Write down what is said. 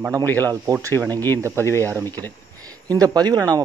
மனமொழிகளால் போற்றி வணங்கி இந்த பதிவை ஆரம்பிக்கிறேன். இந்த பதிவில் நாம்